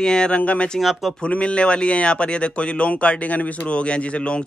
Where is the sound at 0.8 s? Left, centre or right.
Centre.